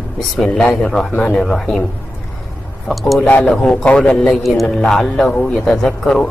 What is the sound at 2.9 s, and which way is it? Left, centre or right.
Speech, centre.